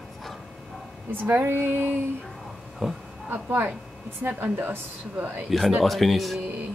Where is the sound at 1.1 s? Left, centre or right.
Right.